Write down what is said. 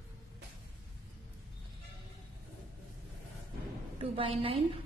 2 by 9.